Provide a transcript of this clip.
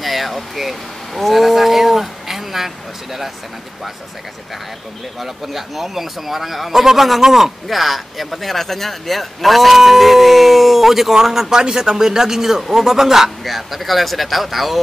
Ya oke. Saya rasa enak. Oh sudahlah, saya nanti puasa saya kasih THR pembeli, walaupun nggak ngomong, semua orang nggak ngomong. Oh, Bapak nggak ngomong? Nggak, yang penting rasanya dia ngerasain sendiri. Oh, jadi kalau orang kan, Pak, ini saya tambahin daging gitu. Oh, Bapak nggak? Nggak, tapi kalau yang sudah tahu, tahu.